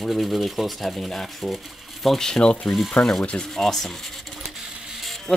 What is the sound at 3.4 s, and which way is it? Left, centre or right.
Speech, centre.